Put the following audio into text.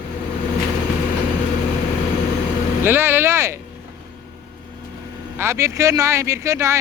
เรื่อยๆเรื่อยๆบิดขึ้นหน่อยบิดขึ้นหน่อย